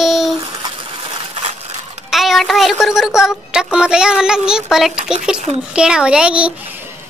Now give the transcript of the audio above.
अरे ऑटो भाई रुको रुको रुको, अब ट्रक को मत ले जाओ वरना ये पलट के फिर टेढ़ा हो जाएगी।